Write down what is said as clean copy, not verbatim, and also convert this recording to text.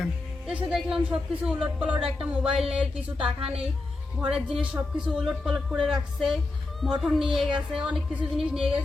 এসে দেখলাম সবকিছু উলট পালট, একটা মোবাইল নেই, কিছু টাকা নেই, ঘরের জিনিস সবকিছু উলট পালট করে রাখছে, মটন নিয়ে গেছে, অনেক কিছু জিনিস নিয়ে গেছে।